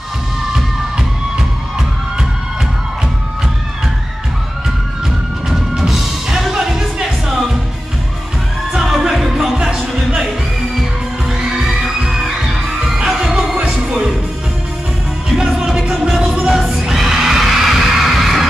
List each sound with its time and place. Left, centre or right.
0.5 s music: centre
5.5 s music: centre
8.7 s music: centre
10.8 s music: centre
15.3 s music: centre